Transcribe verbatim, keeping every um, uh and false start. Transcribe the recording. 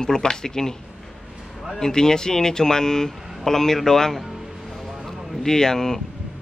Plastik ini. Intinya sih ini cuman pelemir doang. Jadi yang